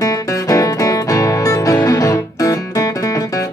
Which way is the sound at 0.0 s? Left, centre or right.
Left.